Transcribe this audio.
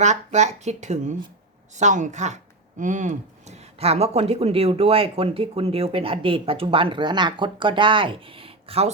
รักและคิดถึงส่องค่ะ ถามว่าคนที่คุณดิวด้วย คนที่คุณดิวเป็นอดีตปัจจุบันหรืออนาคตก็ได้ เขา